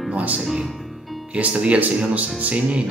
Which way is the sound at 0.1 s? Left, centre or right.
Right.